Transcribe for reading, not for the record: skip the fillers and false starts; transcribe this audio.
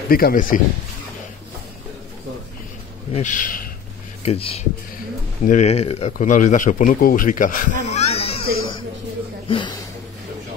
Vykáme si. Vieš, keď nevie, ako naložiť s našou ponukou, už vyká. Áno, áno.